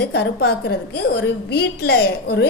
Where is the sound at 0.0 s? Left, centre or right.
Left.